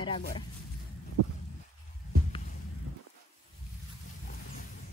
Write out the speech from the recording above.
Agora.